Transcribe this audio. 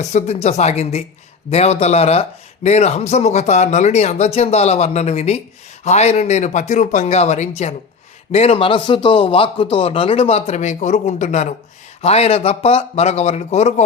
ప్రస్తుతించసాగింది. దేవతలారా, నేను హంసముఖత నలుని అందచందాల వర్ణన విని ఆయన నేను పతిరూపంగా వరించాను. నేను మనస్సుతో వాక్కుతో నలుని మాత్రమే కోరుకుంటున్నాను. ఆయన తప్ప మరొకరిని.